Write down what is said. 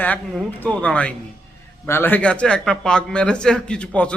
এক মুহূর্তও দাঁড়ায়নি। মেলায় গেছে, একটা পাক মেরেছে, কিছু পছন্দ।